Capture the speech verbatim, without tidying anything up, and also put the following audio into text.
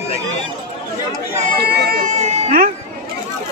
হ্যাঁ।